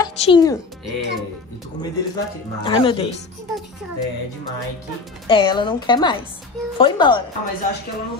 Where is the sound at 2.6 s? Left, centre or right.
Centre.